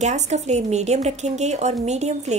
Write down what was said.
Gas का flame medium रखेंगे और मीडियम फ्लेम।